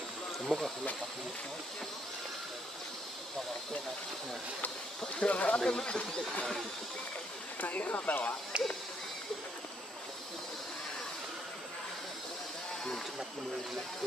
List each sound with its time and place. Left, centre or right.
0.5 s speech: centre
5.2 s speech: left
5.6 s speech: left
7.6 s speech: left